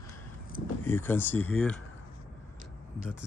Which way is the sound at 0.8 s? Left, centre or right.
Centre.